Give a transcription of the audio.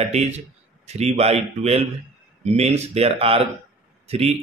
That is 3 by 12, means there are 3